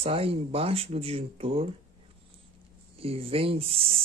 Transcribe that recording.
Sai embaixo do disjuntor e vem.